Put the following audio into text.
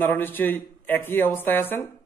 আপনারা নিশ্চয়ই একই অবস্থায় আছেন।